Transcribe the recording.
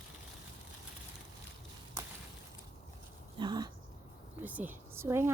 นะคะ ดูสิ สวยงาม